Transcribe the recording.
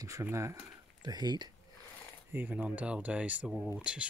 From that, the heat, even on dull days, the wall just